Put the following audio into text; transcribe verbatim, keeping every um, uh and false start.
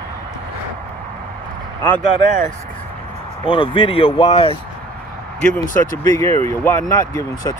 I got asked on a video why give him such a big area, why not give him such